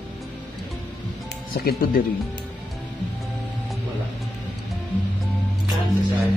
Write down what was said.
Sakit to diri. Wala.